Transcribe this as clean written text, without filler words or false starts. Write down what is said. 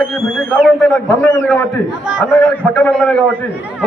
ఈ గ్రామంతో నాకు బంధం ఉంది కాబట్టి, అన్నగారికి పక్క మండలమే కాబట్టి.